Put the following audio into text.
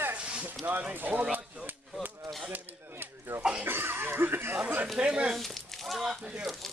No, I think Sammy, then your girlfriend. I'm gonna Cameron. I'll go after you.